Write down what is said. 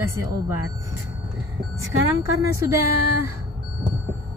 Kasih obat. Sekarang karena sudah.